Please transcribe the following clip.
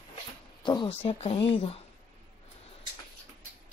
Todo se ha caído.